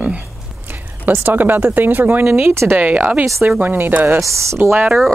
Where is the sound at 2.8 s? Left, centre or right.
Right.